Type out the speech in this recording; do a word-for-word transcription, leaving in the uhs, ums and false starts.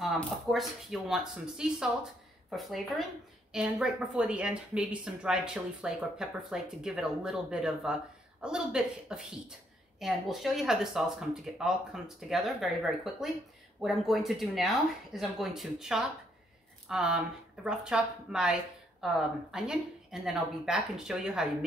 Um, of course, you'll want some sea salt for flavoring, and right before the end, maybe some dried chili flake or pepper flake to give it a little bit of uh, a little bit of heat. And we'll show you how this all comes to get all comes together very, very quickly. What I'm going to do now is I'm going to chop, um, rough chop my um, onion, and then I'll be back and show you how you make.